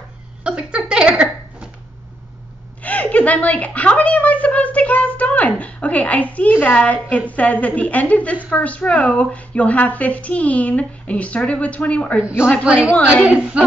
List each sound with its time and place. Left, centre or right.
0.4 s a sound: centre
2.8 s a woman's voice: left
12.6 s speech: centre